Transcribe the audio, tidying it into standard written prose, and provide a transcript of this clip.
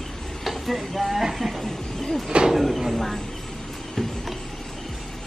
Cek guys. Ini dulu teman-teman.